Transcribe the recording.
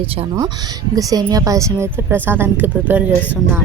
ఇచ్చాను. ఇంకా సేమియా పాయసం అయితే ప్రసాదానికి ప్రిపేర్ చేస్తున్నాను.